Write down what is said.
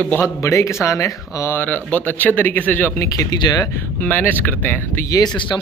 बहुत बड़े किसान हैं और बहुत अच्छे तरीके से जो अपनी खेती जो है मैनेज करते हैं। तो ये सिस्टम।